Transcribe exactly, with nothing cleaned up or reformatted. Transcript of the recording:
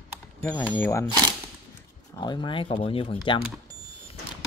Rất là nhiều anh hỏi máy còn bao nhiêu phần trăm.